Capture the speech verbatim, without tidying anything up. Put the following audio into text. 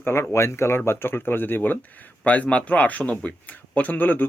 Colour, wine colour বা chocolate colour যদি বলেন, প্রাইস মাত্র আটশো নব্বই। পছন্দ হলে দ্রুত।